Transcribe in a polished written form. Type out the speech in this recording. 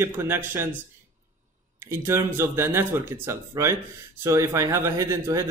Connections in terms of the network itself, right? So if I have a headend to headend